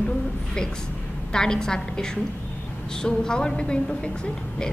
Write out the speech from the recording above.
To fix that exact issue. So how are we going to fix it?